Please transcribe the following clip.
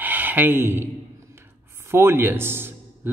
Hay. Folhas.